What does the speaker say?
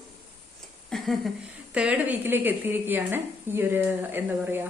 Third വീക്കിലേക്ക് എത്തിയിരിക്കുകയാണ്. ഈ ഒരു എന്താ പറയാ,